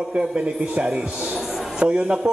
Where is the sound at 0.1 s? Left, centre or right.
Centre.